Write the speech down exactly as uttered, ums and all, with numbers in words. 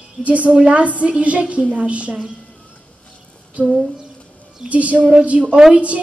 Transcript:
Gdzie są lasy i rzeki nasze. Tu, gdzie się rodził ojciec.